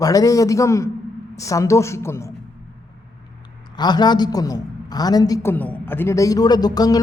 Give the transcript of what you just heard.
വളരെയധികം സന്തോഷിക്കുന്നു, ആഹ്ലാദിക്കുന്നു, ആനന്ദിക്കുന്നു. അതിനിടയിലൂടെ ദുഃഖങ്ങൾ.